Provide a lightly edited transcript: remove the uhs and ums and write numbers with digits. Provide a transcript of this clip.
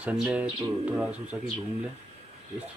Sunday है तो थोड़ा सोचा कि घूम ले। इस।